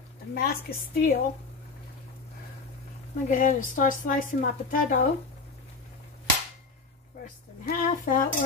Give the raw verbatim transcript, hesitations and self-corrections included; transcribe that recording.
Damascus steel. I'm gonna go ahead and start slicing my potato. First in half that way.